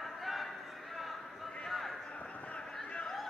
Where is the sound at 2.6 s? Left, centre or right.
Centre.